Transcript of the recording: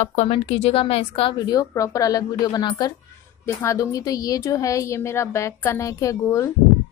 आप कमेंट कीजिएगा, मैं इसका वीडियो प्रॉपर अलग वीडियो बनाकर दिखा दूंगी। तो ये जो है ये मेरा बैक का नेक है गोल।